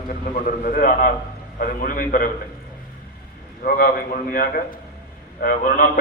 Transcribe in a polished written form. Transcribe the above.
இருந்து கொண்டிருந்தது. ஆனால் அது முழுமை பெறவில்லை. யோகாவை முழுமையாக ஒரு நாள்.